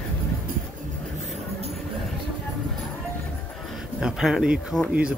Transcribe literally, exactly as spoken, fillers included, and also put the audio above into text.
Now apparently you can't use a